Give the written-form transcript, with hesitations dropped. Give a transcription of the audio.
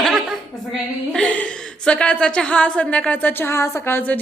असं काही नाही. सकाळचा चहा, संध्याकाळचा चहा, सकाळचं.